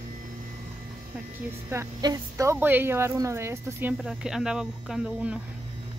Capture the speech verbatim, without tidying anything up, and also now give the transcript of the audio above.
Aquí está esto. Voy a llevar uno de estos. Siempre que andaba buscando uno.